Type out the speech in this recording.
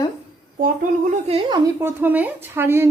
পটলগুলোকে আমি প্রথমে ছাড়িয়ে।